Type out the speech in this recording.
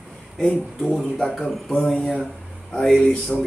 Em torno da campanha, a eleição de